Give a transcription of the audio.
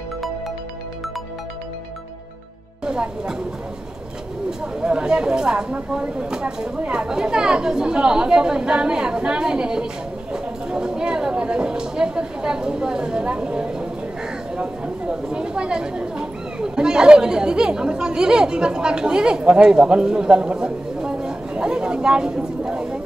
अलिकति दिदी दिदी दिदी पछाडि ढक्कन उचाल्नुपर्छ। अलिकति गाडी खिच्नु त।